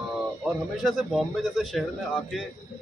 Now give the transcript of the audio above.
और हमेशा से बॉम्बे जैसे शहर में आके।